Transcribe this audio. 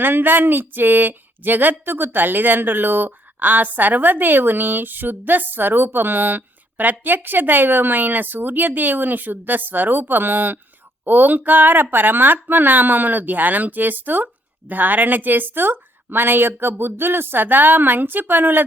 ఆనందాన్నిచ్చే జగత్తుకు తల్లిదండ్రులు ఆ సర్వదేవుని శుద్ధ స్వరూపము, ప్రత్యక్ష దైవమైన సూర్యదేవుని శుద్ధ స్వరూపము ఓంకార పరమాత్మ నామమును ధ్యానం చేస్తూ, ధారణ చేస్తూ మన యొక్క బుద్ధులు సదా మంచి పనుల.